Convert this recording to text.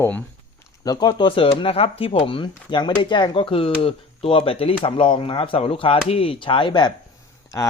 ผม แล้วก็ตัวเสริมนะครับที่ผมยังไม่ได้แจ้งก็คือตัวแบตเตอรี่สำรองนะครับสำหรับลูกค้าที่ใช้แบบ